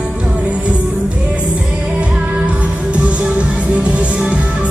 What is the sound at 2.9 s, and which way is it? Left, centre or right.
Music, centre.